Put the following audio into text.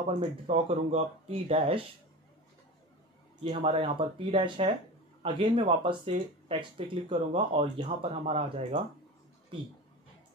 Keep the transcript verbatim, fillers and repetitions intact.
पर मैं ड्रॉ करूंगा पी डैश, ये हमारा यहाँ पर पी डैश है। अगेन मैं वापस से टेक्स्ट पे क्लिक करूंगा और यहाँ पर हमारा आ जाएगा पी।